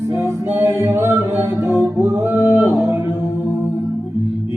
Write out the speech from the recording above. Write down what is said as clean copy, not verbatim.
Все знайоме до болю.